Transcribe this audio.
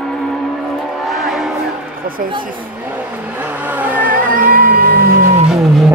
306.